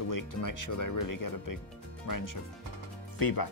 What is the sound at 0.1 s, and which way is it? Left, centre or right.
Speech, left.